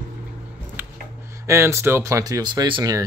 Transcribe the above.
And still plenty of space in here.